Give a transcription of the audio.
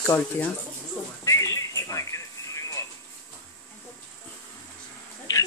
Ascolti, eh.